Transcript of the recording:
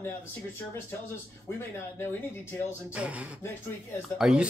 Now, the Secret Service tells us we may not know any details until next week as the Are you